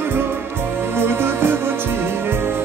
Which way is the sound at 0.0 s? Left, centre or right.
Right.